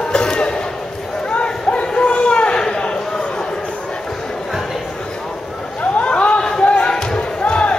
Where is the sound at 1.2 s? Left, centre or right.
Left.